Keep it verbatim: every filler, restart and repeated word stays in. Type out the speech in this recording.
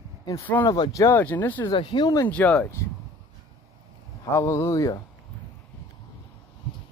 In front of a judge, and this is a human judge. Hallelujah.